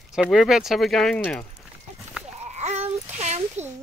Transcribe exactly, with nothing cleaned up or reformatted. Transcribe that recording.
So whereabouts are we going now? Um, camping.